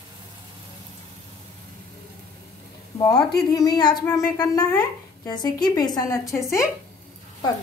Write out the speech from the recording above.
बहुत ही धीमी आंच में हमें करना है, जैसे कि बेसन अच्छे से पक।